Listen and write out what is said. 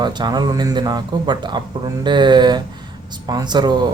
Channel ఉండింది నాకు. But అప్పుడుండే sponsor.